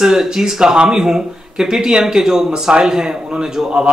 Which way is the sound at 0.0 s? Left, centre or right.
Centre.